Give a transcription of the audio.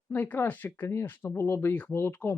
Найкраще, звісно, було би їх молотком.